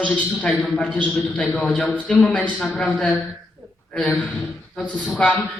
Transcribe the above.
Tutaj tą partię, żeby tutaj był oddział. W tym momencie naprawdę to, co słucham,